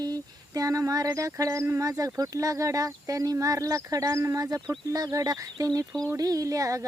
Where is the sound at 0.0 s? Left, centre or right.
Right.